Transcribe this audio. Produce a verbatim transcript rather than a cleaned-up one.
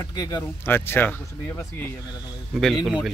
हटके करूं। अच्छा। और कुछ नहीं है, बस यही है मेरा तो भाई। बिल्कुल।